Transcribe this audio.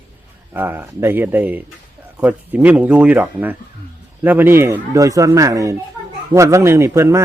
ได้เฮ็ดได้ ก็สิมีหม่องอยู่อยู่ดอกนะ แล้วบัดนี้โดยส่วนมากนี่ งวดวันหนึ่งนี่เพิ่นมา